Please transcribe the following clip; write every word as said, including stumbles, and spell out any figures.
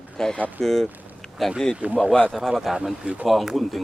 ใช่ครับคืออย่างที่จุ๋มบอกว่าสภาพอากาศมันถือครองหุ้นถึง